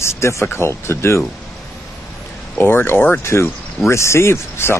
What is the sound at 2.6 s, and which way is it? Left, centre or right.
Speech, left.